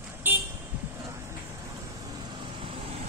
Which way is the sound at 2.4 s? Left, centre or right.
Right.